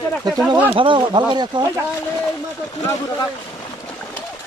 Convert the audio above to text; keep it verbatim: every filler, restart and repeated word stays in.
তোমরা ধরো ভালো করে।